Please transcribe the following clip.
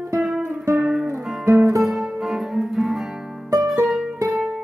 (no speech)